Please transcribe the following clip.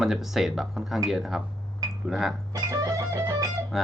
มันจะเศษแบบค่อนข้างเยอะนะครับ ดูนะฮะ